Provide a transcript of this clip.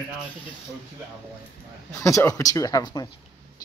Now I think it's O2 Avalanche. It's O2 Avalanche.